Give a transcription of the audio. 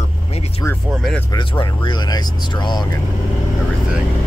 maybe 3 or 4 minutes, but it's running really nice and strong and everything.